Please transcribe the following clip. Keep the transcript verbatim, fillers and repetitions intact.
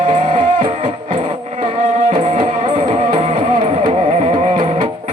(no speech)